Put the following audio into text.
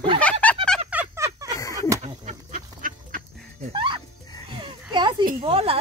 Queda sin bolas.